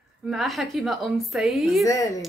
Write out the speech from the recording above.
مع حكيمة ام سيف. غزالين.